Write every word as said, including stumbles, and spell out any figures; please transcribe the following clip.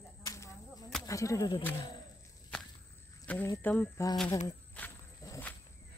Aduh, aduh, aduh, aduh. Ini tempat.